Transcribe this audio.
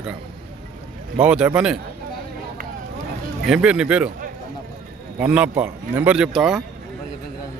బావోతా పని. ఏం పేరు నీ పేరు? బన్నప్ప. నెంబర్ చెప్తా?